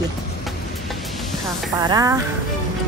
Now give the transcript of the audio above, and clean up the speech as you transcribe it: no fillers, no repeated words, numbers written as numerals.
Para.